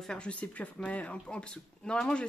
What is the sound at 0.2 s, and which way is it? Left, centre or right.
Speech, left.